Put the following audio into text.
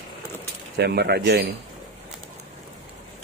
Chamber aja ini.